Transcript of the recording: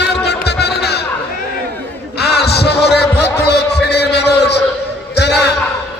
করতে পারে না। আর শহরে ভদ্রলোক শ্রেণীর মানুষ যারা।